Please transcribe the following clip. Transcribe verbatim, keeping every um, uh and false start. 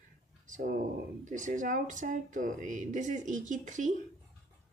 So this is outside, तो this is E की three.